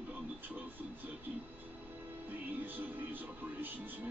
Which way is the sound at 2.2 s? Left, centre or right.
Right.